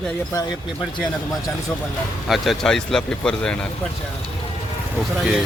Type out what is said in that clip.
ये paper chain आहे, तुम्हाला 40 रुपयाला. अच्छा, 40ला पेपर येणार. Paper chain. Okay.